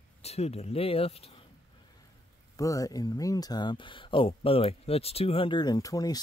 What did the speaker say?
To the left. But in the meantime, oh, by the way, that's 220.